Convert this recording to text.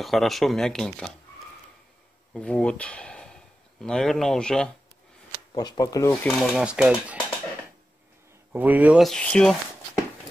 Хорошо, мягенько. Вот. Наверное, уже по шпаклевке, можно сказать, вывелось все.